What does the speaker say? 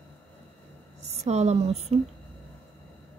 Sağlam olsun.